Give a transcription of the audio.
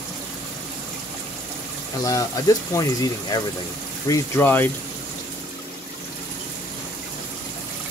And at this point, he's eating everything. Freeze-dried.